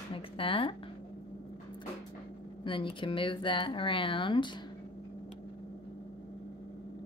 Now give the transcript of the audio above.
Like that. And then you can move that around.